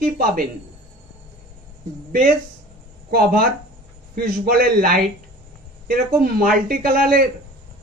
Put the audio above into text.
কি পাবেন? Base, cover, ফিশবলের light, এরকম মাল্টি কালারের।